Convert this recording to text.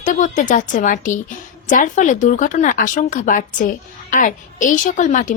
পড়তে যাচ্ছে মাটি, যার ফলে দুর্ঘটনার আশঙ্কা বাড়ছে। আর এই সকল মাটি।